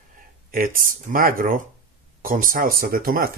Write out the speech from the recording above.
It's magro con salsa de tomate.